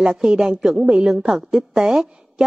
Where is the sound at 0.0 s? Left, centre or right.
Centre.